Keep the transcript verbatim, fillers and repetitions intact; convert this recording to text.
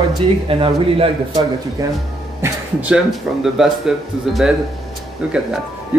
Quite big, and I really like the fact that you can jump from the bathtub to the bed. Look at that.